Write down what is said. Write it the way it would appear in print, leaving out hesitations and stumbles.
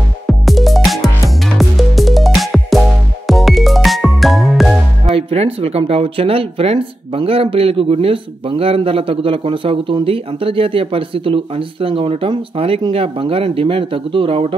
Hi friends, welcome to our channel. Friends, బంగారం ప్రియులకు good news. బంగారం ధరల తగ్గుదల కొనసాగుతుంది. అంతర్జాతీయ పరిస్థితులు అనిశ్చితంగా ఉండటం, స్థానికంగా బంగారం డిమాండ్ తగ్గుతూ రావటం.